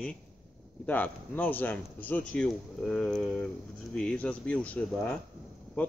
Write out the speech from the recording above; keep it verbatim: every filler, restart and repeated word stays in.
I tak, nożem rzucił yy, w drzwi, że zbił szybę.